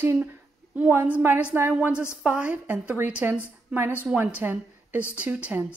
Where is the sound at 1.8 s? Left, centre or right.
Centre.